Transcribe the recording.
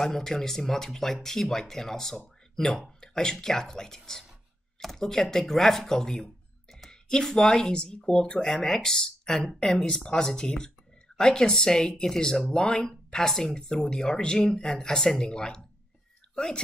Simultaneously multiply t by 10 also? No, I should calculate it. Look at the graphical view. If y is equal to mx and m is positive, I can say it is a line passing through the origin and ascending line.